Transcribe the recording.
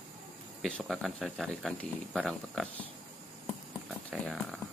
Besok akan saya carikan di barang bekas. Akan saya